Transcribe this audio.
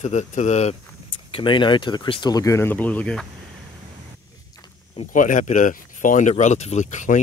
To the Comino, to the Crystal Lagoon and the Blue Lagoon. I'm quite happy to find it relatively clean.